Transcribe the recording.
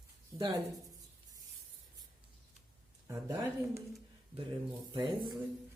Далі. А далі ми беремо пензлик.